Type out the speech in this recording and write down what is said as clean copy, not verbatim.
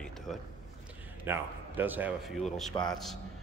The hood. Now, it does have a few little spots.